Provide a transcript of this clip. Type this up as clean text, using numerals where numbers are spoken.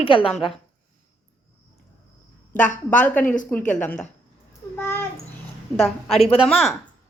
స్కూల్కి వెళ్దాం రా. దా, బాల్కనీలో స్కూల్కి వెళ్దాం దా. దా, అడిగిపోదామా?